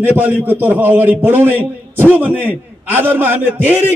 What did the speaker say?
नेपालीको तर्फ अगाडि बढाउने छु भन्ने आधारमा हामीले धेरै।